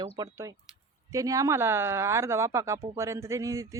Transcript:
उपडतोय. त्यांनी आम्हाला अर्धा वाफा कापूपर्यंत त्यांनी.